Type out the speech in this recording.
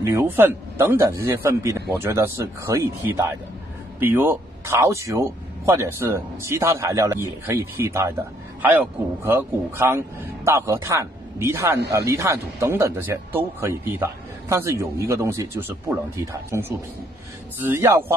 牛粪等等这些粪便，我觉得是可以替代的。比如陶球或者是其他材料呢，也可以替代的。还有谷壳、谷糠、稻壳炭、泥炭土等等这些都可以替代。但是有一个东西就是不能替代，松树皮。只要花。